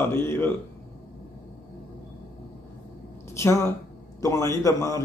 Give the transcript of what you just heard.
တွေတို့ တခြားတော်လှန်ရေးသမား။